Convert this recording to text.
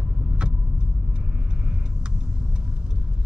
(no speech)